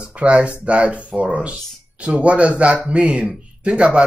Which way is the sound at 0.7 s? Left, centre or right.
Right.